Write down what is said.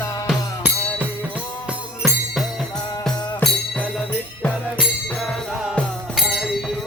Hari Om Vitthala. Vitthal Vitthal Vitthala Hari.